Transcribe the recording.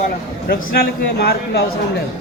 ప్రొఫెషనల్కి మార్కులు అవసరం లేదు.